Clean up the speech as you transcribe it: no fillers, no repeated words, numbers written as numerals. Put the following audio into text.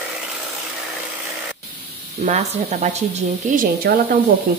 Massa já tá batidinha aqui, gente. Ela tá um pouquinho